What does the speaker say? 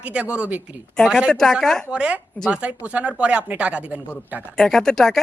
বাকিতে গরু বিক্রি, এক হাতে টাকা পরে, বাসায় পৌঁছানোর পরে আপনি টাকা দিবেন গরুর টাকা। এক হাতে টাকা।